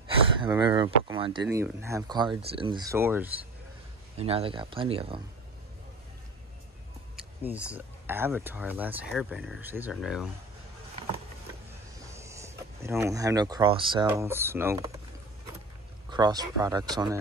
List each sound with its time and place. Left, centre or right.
0.4 s speech: centre
4.2 s speech: centre
7.4 s speech: centre
12.1 s speech: centre
16.1 s speech: centre